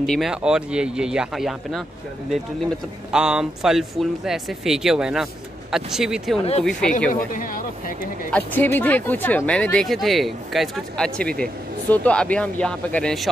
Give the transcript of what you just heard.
मंडी में। और ये यहाँ पे ना लिटरली मतलब आम फल फूल मतलब ऐसे फेंके हुए हैं ना, अच्छे भी थे उनको भी फेंके हुए हैं, अच्छे भी थे कुछ मैंने देखे थे गाइस, कुछ अच्छे भी थे। सो तो अभी हम यहाँ पे कर रहे हैं।